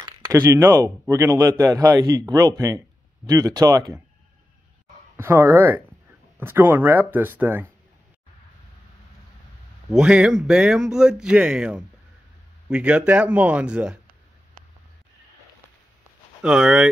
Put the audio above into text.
Because you know we're going to let that high heat grill paint do the talking. All right, let's go and wrap this thing. Wham bam bla jam. We got that Monza. All right.